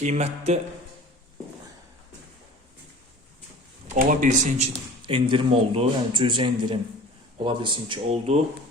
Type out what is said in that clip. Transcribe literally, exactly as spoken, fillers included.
Qiymətdə ola bilsin ki, endirim oldu, yəni cüzi endirim ola bilsin ki, oldu.